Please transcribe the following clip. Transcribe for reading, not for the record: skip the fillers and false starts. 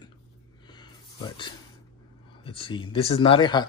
But let's see. This is not a hot